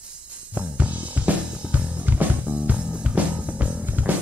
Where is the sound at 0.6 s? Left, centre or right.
Right.